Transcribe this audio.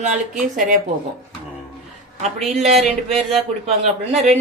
நாளைக்கு சரியாக போகும். அப்படி இல்லை 2 பேர் தான் குடிப்பாங்க அப்படின்னா.